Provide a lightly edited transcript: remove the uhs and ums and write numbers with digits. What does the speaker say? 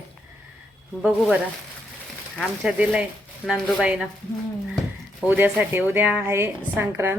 बघू बरं, आमच्या दिलंय नंदुबाईनं उद्यासाठी. उद्या आहे संक्रांत.